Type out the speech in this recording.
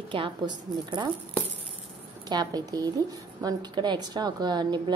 Cap వస్తుంది ఇక్కడ. Cap అయితే ఇది మనకి ఇక్కడ ఎక్స్ట్రా ఒక నిబ్ల.